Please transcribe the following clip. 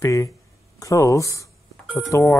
Be close the door.